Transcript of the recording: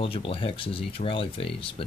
Eligible hexes each rally phase, but